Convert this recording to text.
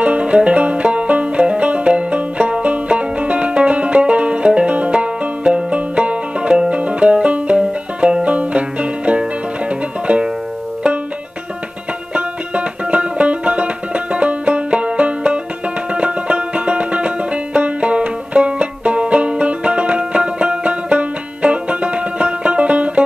(no speech)